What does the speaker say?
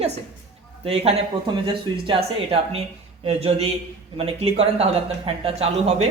আছে। তো এখানে প্রথমে যে সুইচটা আছে এটা আপনি যদি মানে ক্লিক করেন তাহলে আপনার ফ্যানটা চালু হবে।